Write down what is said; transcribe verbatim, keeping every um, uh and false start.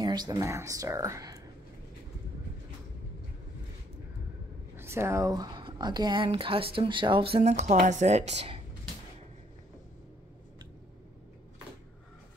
Here's the master. So again, custom shelves in the closet.